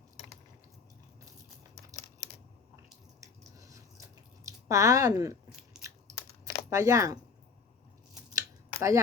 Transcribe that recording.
ปลาย่าง